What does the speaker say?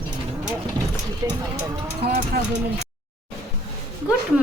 Good.